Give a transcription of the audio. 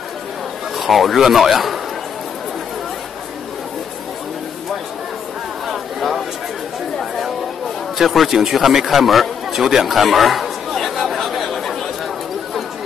好热闹呀！这会儿景区还没开门，9点开门。